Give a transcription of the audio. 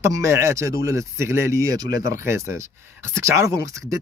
الطماعات هادو ولا الاستغلاليات ولا هاد الرخيصات، خصك تعرفهم، خصك.